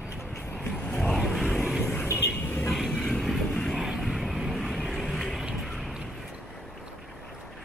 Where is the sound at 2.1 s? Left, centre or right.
Left.